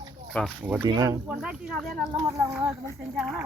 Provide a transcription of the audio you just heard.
பார்த்தீங்கன்னா பொண்டாட்டினாவே நல்ல முறையில் அவங்க அது மாதிரி செஞ்சாங்கன்னா.